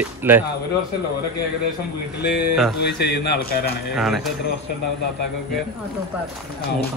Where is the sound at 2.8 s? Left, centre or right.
Left.